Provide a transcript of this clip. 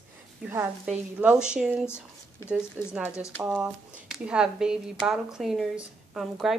You have baby lotions. This is not just all. You have baby bottle cleaners,